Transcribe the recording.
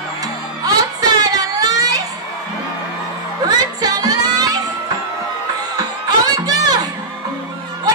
Outside and life, rich and life. How we go?